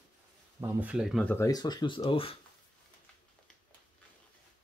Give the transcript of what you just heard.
Machen wir vielleicht mal den Reißverschluss auf.